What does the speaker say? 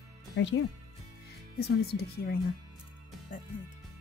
Right here. This one isn't a keyring, but like.